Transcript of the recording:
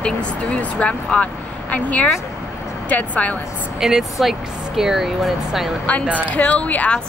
Things through this REM pod, and here, dead silence. And it's like scary when it's silent like that. Until we ask.